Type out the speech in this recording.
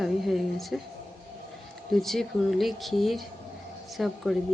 সবই হয়ে গেছে, লুচি, ফুরুলি, ক্ষীর সব করে।